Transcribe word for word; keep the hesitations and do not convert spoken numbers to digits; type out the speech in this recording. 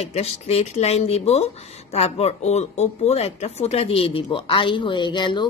একটা straight line দিব, তারপর ওর ওপর একটা ফোঁটা দিয়ে দিব। আই হয়ে গেল।